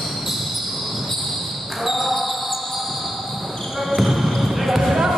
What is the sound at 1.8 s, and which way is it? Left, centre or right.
Basketball bounce, centre.